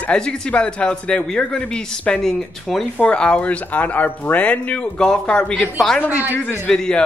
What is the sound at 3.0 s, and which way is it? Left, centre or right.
Speech, centre.